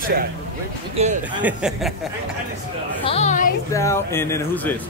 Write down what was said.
Shot. We good. Hi. It's Dow, and then who's this?